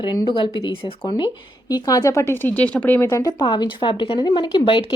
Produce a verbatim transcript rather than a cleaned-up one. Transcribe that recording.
రెండు కలిపి తీసేసుకోండి. ఈ కాజా పట్టి స్టిచ్ చేసినప్పుడు ఏమైందంటే పావించు ఫ్యాబ్రిక్ అనేది మనకి బయటకి.